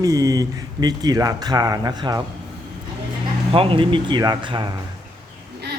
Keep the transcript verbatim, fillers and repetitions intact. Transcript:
มีมีกี่ราคานะครับ ห้องนี้มีกี่ราคา